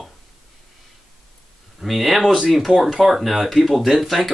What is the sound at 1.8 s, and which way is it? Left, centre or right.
A man's voice, centre.